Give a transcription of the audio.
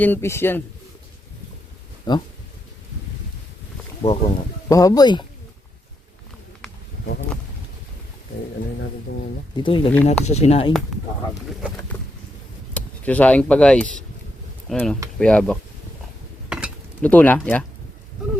Fish yan. Oh? Buha ko nga. Bahaba eh. Buha ko nga. Eh, ano yun natin itong ano? Dito, ilagay natin sa sinaing. Sasaing pa guys. Ayun o, kuyabak. Luto na, yeah?